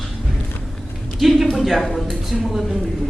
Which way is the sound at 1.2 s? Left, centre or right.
Centre.